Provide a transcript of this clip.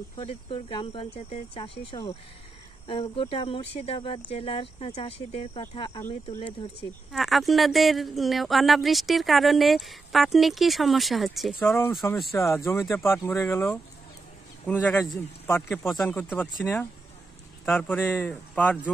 ফরিদপুর গ্রাম পঞ্চায়েতের চাষি সহ গোটা মুর্শিদাবাদ জেলার চাষিদের কথা আমি তুলে ধরছি। আপনাদের অনাবৃষ্টির কারণে পাট নিয়ে কি সমস্যা হচ্ছে? চরম সমস্যা, জমিতে পাট মরে গেল, কোনো জায়গায় পাটকে পচান করতে পারছি না। তারপরে পাট।